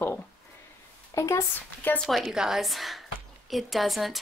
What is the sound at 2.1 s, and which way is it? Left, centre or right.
A woman's voice, centre.